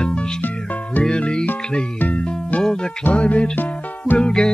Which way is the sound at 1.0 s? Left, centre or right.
Centre.